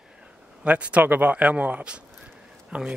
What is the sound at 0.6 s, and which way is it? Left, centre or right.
Speech, right.